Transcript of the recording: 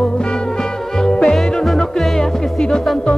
Pero no creas que he sido tan tonto.